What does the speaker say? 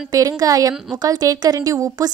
பெருங்காயம், 3/4 தேக்கரண்டி உப்பு.